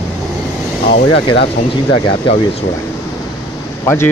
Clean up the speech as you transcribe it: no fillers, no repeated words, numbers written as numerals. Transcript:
好，我要给它重新再给它调阅出来。环球。